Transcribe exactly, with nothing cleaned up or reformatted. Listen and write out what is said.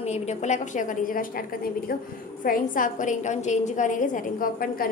मेरे वीडियो को लाइक और शेयर कर दीजिएगा। स्टार्ट करते हैं वीडियो। फ्रेंड्स, आपको रिंगटोन चेंज करने के सेटिंग को ओपन करना।